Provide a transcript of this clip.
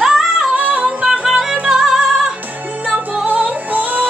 Taong mahal mo ng buong.